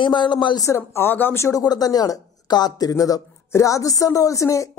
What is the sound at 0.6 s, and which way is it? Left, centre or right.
Speech, left.